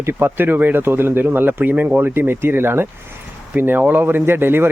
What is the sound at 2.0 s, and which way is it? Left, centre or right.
Speech, right.